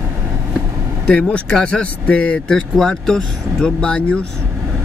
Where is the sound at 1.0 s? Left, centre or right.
Centre.